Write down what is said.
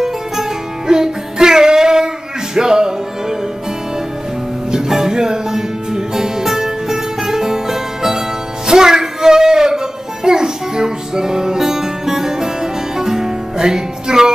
Grande de brilhante foi dada pelos teus amantes em troca.